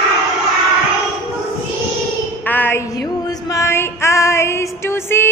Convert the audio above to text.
I use my eyes to see.